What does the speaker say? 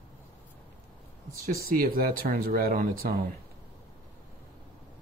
Let's just see if that turns red on its own.